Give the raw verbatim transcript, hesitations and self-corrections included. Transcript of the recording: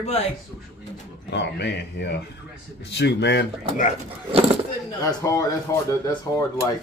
Like, Oh man, yeah. Shoot, man. Nah. That's hard. That's hard. To, that's hard to like.